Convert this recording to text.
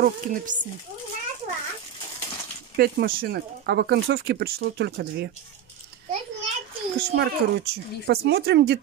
Коробке написано. 5 машинок, а в оконцовке пришло только 2. Кошмар, короче. Посмотрим.